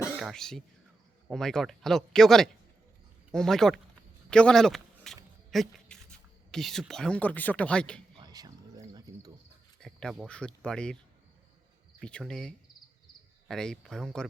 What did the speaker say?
আসছি। ও মাই god, hello, কে ওখানে? ও মাই god, কে ওখানে? হ্যালো, এই কিছু ভয়ঙ্কর কিছু একটা ভাই। ভাই, সামনে যায় না কিন্তু। একটা বসত বাড়ির পিছনে আর এই ভয়ঙ্কর।